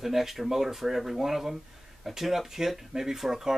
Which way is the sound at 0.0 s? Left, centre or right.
Centre.